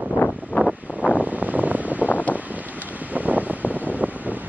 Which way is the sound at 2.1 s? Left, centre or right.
Left.